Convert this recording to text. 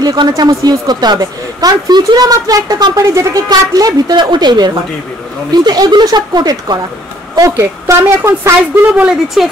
সিলিকনের চামচ ইউজ করতে হবে, কারণ ফিউচুরা মাত্র একটা কোম্পানি যেটাকে কাটলে ভিতরে ওটাই বের হয়, কিন্তু এগুলো সব কোটেড করা। ওকে, তো আমি এখন সাইজগুলো বলে দিচ্ছি।